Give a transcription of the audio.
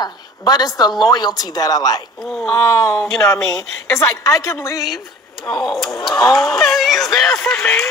But it's the loyalty that I like. Oh. You know what I mean? It's like I can leave. Oh. And he's there for me.